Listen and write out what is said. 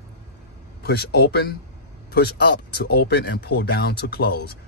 Push open, push up to open, and pull down to close.